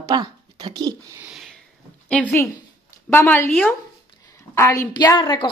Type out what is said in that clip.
Papá, está aquí. En fin, vamos al lío, a limpiar, recoger.